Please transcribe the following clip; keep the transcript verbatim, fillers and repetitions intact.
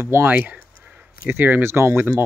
Why Ethereum is gone with the